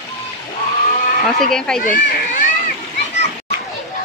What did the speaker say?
O, sige, yung kay Jay.